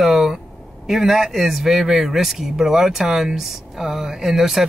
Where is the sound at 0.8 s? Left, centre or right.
Centre.